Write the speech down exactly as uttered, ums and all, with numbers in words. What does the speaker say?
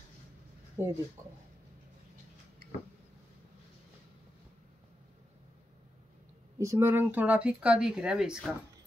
ये देखो, इसमें रंग थोड़ा फीका दिख रहा है इसका।